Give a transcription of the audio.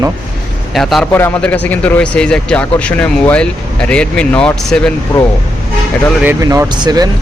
তারপরে আমাদের কাছে কিন্তু রয়েছে এই যে একটি আকর্ষণীয় mobile Redmi Note 7 Pro। এটা হলো Redmi Note 7।